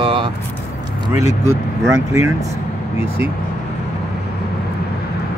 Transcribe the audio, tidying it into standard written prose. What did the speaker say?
Really good ground clearance, you see.